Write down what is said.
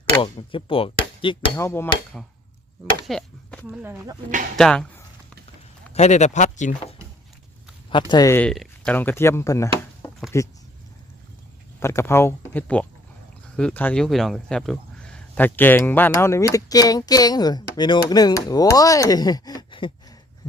ปวกคือปวกจิกนี่เฮาบ่มักเขา มันบ่แซ่บ มันอะไรเนาะมัน จาง ใครได้แต่พัดกิน พัดใส่กระดองกระเทียมเพิ่นนะบักพริก ผัดกะเพราเห็ดปวก คือคักอยู่พี่น้องแซ่บอยู่ ถ้าแกงบ้านเฮานี่มีแต่แกงแกงเฮ้ยเมนูหนึ่งโอ้ย